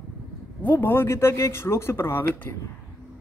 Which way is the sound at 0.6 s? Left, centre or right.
Left.